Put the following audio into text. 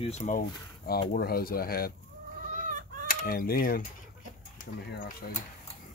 Use some old water hose that I had, and then come in here, I'll show you.